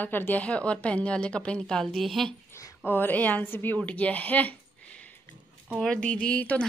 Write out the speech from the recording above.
कर दिया है और पहनने वाले कपड़े निकाल दिए हैं और अयांश भी उठ गया है और दीदी तो।